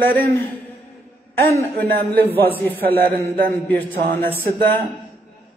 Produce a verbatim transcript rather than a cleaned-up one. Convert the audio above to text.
En önemli vazifelerinden bir tanesi de.